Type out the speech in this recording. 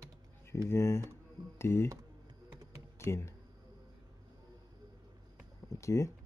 Tu viens Dekin. Ok.